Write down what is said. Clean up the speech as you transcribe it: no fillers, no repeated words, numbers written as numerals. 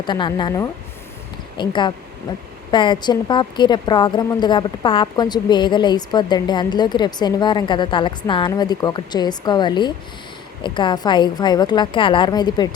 అన్నాను. ఇంకా చిన్న పాపకి రేపు ప్రోగ్రామ్ ఉంది కాబట్టి పాప కొంచెం బేగా లేచిపోద్దండి. అందులోకి రేపు శనివారం కదా, తలకు స్నానం అది ఒకటి చేసుకోవాలి. ఇక 5 o'clockకి అలారం అది.